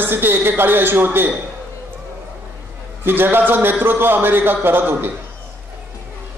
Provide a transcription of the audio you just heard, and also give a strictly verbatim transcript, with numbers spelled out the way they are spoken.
परिस्थिती एकेकाळी अशी होती की जगाचं नेतृत्व अमेरिका करत होती.